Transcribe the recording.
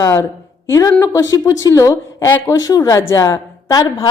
হিরণ্যকশিপু ছিল এক অসুর রাজা। তার